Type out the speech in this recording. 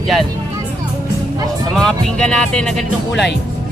Dyan. Sa mga pinggan natin na ganitong kulay.